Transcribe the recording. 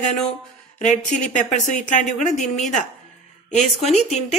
Red chilli peppers ఇట్లాంటివి కూడా దీని మీద వేసుకొని తింటే.